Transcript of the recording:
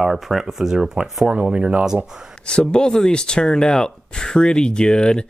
print with the 0.4 millimeter nozzle. So both of these turned out pretty good.